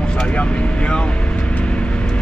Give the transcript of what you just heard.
Sayang ninyo.